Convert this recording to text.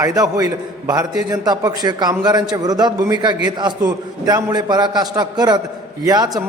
फायदा होईल. भारतीय जनता पक्ष कामगारांच्या विरोधात भूमिका घेत असतो, त्यामुळे पराकाष्ठा करत याच.